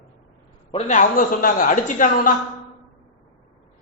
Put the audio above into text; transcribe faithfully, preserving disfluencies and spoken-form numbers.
உடனே அவங்க சொன்னாங்க, அடிச்சிட்டானுன்னா.